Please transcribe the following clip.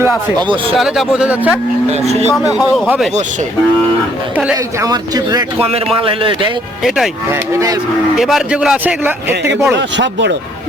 আছে। অবশ্যই। তাহলে যা বোঝা যাচ্ছে হ্যাঁ, সুযোগ কমে হবে। অবশ্যই। তাহলে এই যে আমার চিপ রেট কমের মাল হলো এটাই। এটাই। হ্যাঁ, এটাই। এবার যেগুলো আছে এগুলো এর থেকে বড়। এগুলো সব বড়।